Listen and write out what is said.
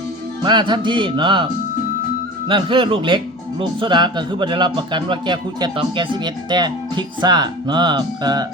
มาทันทีเนาะ นั่นคือลูกเหล็ก ลูกโซดาก็คือบ่ได้รับประกันว่าแก่คุแก่ตองแก่11แต่พลิกซ่าเนาะก็